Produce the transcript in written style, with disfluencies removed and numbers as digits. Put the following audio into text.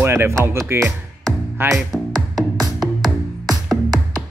Này đề phòng cực kỳ hay.